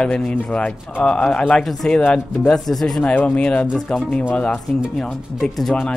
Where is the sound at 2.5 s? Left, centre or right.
Centre.